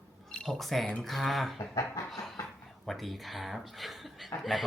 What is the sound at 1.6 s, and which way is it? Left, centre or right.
Speech, left.